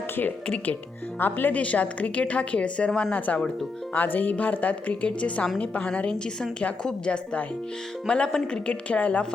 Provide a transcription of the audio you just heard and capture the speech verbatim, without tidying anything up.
खेळ क्रिकेट. आपल्या देशात क्रिकेट हा खेळ सर्वांनाच आवडतो. आजही भारतात क्रिकेटचे सामने पाहणाऱ्यांची संख्या खूप जास्त आहे. मला पण क्रिकेट खेळायला.